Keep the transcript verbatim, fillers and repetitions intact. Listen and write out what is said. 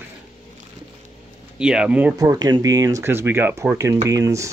Yeah, more pork and beans, because we got pork and beans.